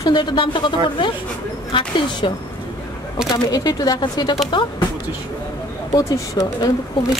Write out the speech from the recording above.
সুন্দর। এটার দামটা কত পড়বে? 3800। ওকে, আমি এটা একটু দেখাচ্ছি। এটা কত? 2500। এটা কিন্তু খুবই।